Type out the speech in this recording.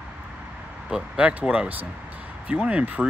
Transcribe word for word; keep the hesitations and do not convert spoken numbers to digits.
But back to what I was saying. If you want to improve